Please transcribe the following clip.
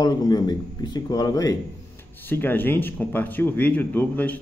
Meu amigo, psicólogo aí. Siga a gente, compartilhe o vídeo, dúvidas.